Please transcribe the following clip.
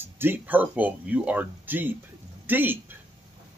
Deep purple, you are deep, deep.